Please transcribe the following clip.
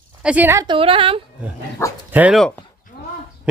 ไอชินอัดตูนะครับ เฮ้ยลูก.